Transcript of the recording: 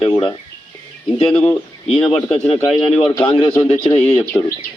కూడా ఇంతెందుకు ఈయన పట్టుకొచ్చిన కాగితాన్ని వాడు కాంగ్రెస్ తెచ్చినా ఈయన చెప్తాడు.